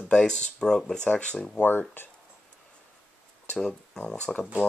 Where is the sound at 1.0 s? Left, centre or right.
Left.